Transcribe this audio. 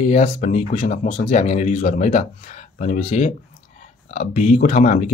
As भन्ने equation of motion चाहिँ हामी यहाँनिर युज गरौँ है त। भनेपछि भीको ठाउँमा हामीले के।